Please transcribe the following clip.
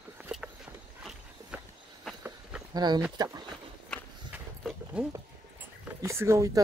あら、海来た。お、椅子が置いて。